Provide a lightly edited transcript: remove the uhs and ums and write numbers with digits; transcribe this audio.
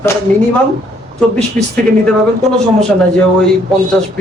আপনারা minimum 24 piece থেকে নিতে পারবেন, কোনো সমস্যা নাই যে ওই 50।